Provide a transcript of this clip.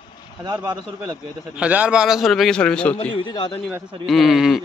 1000-1200 रुपये लग गए थे सर्विस। 1000-1200 रुपये की सर्विस होती है। हुई थी, ज़्यादा नहीं वैसे सर्विस।